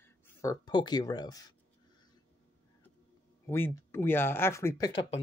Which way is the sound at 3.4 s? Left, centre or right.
Centre.